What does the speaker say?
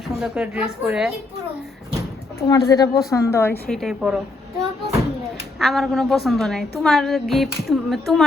সুন্দর করে ড্রেস পরে। তোমার যেটা পছন্দ হয় সেটাই পরো। আমার কোনো পছন্দ নাই। তোমার গিফট তোমার।